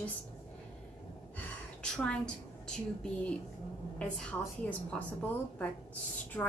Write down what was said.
Just trying to be as healthy as possible, but struggling.